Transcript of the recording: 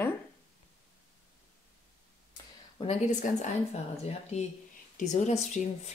Und dann geht es ganz einfach. Also ihr habt die SodaStream.